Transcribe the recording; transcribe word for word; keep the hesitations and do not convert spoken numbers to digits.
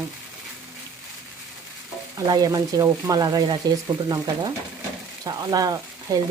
అలాగే మంచిగా ఉప్మాలాగా ఇలా చేసుకుంటున్నాం కదా, చాలా హెల్దీ.